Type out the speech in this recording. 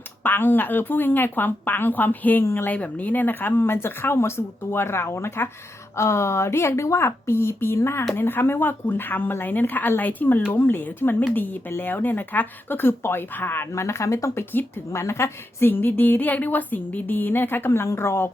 ปังอ่ะเออพูดง่ายๆความปังความเฮงอะไรแบบนี้เนี่ยนะคะ มันจะเข้ามาสู่ตัวเรานะคะ เรียกได้ว่าปีหน้าเนี่ยนะคะ ไม่ว่าคุณทำอะไรเนี่ยนะคะ อะไรที่มันล้มเหลวที่มันไม่ดีไปแล้วเนี่ยนะคะ ก็คือปล่อยผ่านมันนะคะ ไม่ต้องไปคิดถึงมันนะคะ สิ่งดีๆ เรียกได้ว่าสิ่งดีๆเนี่ยนะคะกำลังรอ